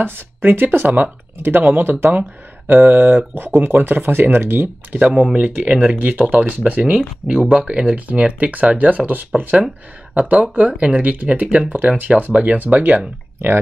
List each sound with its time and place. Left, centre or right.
0.0 s speech: right
4.9 s speech: right
5.9 s speech: right
7.0 s speech: centre; by 13.0 s right